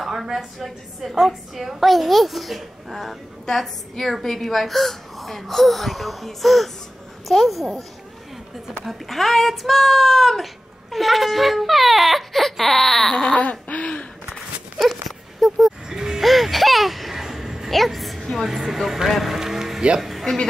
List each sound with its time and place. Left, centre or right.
0.1 s speech: centre
8.8 s speech: centre
13.1 s a sound: centre
13.4 s laughter: left
14.8 s wail: centre
15.5 s music: centre
16.2 s a sound: centre
17.6 s a woman's voice: centre
19.0 s music: centre
20.0 s a sound: centre